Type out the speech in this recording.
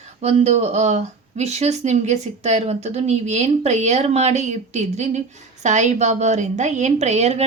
ಒಂದು ವಿಶಸ್ ನಿಮಗೆ ಸಿಗ್ತಾ ಇರುವಂಥದ್ದು. ನೀವೇನು ಪ್ರೇಯರ್ ಮಾಡಿ ಇಟ್ಟಿದ್ರಿ, ನೀವು ಸಾಯಿಬಾಬಾ ಅವರಿಂದ ಏನು ಪ್ರೇಯರ್ಗಳು.